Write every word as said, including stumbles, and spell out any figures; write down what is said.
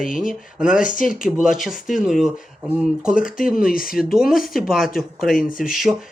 Вона настільки була частиною м, колективної свідомості багатьох українців, що